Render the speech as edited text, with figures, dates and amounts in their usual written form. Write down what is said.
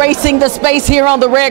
Gracing the space here on the red.